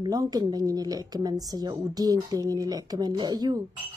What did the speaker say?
Long kein ba ngin ïaleh kmen sa ïa u dieng te ngin ïaleh kmen leh aïu.